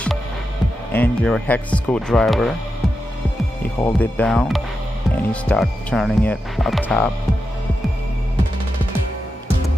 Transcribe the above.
And your hex screwdriver, you hold it down and you start turning it up top.